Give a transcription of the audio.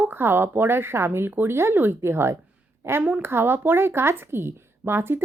খাওয়া পড়ার সামিল করিয়া লইতে হয়। এমন খাওয়া পড়ায় কাজ কি? বাঁচিতে।